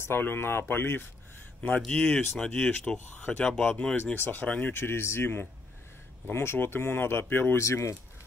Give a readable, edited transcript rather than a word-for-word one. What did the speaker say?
Ставлю на полив. Надеюсь, что хотя бы одно из них сохраню через зиму. Потому что вот ему надо первую зиму.